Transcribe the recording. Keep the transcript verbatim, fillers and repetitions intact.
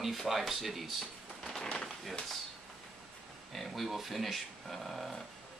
Twenty-five cities, Yes. and we will finish uh,